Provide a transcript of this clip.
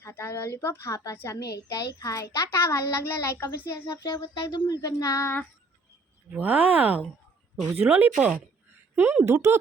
ছাতা lollipop half আছে, আমি এইটাই খাই। টাটা, ভালো লাগলে like, comment, share, subscribe করতে একদম ভুলবেন না। ওয়াও, রোজ ললিপপ। দুটো।